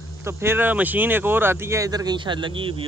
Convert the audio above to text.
तो फिर मशीन एक और आती है, इधर कहीं शायद लगी हुई।